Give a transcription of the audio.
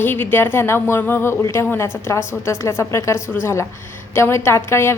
काही विद्यार्थ्यांना मळमळ व उलट्या होण्याचा त्रास होत असल्याचा प्रकार सुरू झाला. त्यामुळे तात्काळ या.